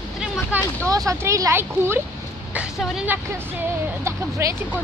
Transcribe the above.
Trebuie măcar 2 sau 3 like-uri ca să vedem dacă vreți în.